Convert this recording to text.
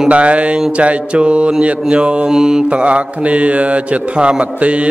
ដែងចែកជូនញាតិញោមទាំងអស់គ្នាជាធម្មទា។